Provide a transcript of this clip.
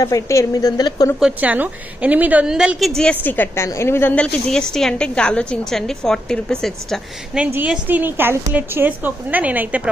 పెట్టి 800 కొనుక్కొచ్చాను. 800కి జిఎస్టీ కట్టాను. 800కి జిఎస్టీ అంటే ఇంకా ఆలోచించండి, 40 రూపీస్ ఎక్స్ట్రా. నేను జిఎస్టీని క్యాలిక్యులేట్ చేసుకోకుండా నేనైతే.